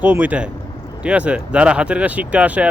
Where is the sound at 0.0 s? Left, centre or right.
Centre.